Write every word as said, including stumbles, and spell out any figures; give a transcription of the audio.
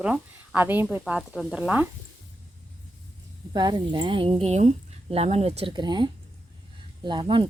அதையும் போய் பார்த்துட்டு வந்துடலாம். பாருங்களேன், இங்கேயும் லெமன் வச்சுருக்கிறேன். லெமன்.